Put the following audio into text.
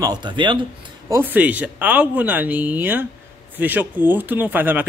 Tá vendo? Ou seja, algo na linha fechou curto, não faz a marca.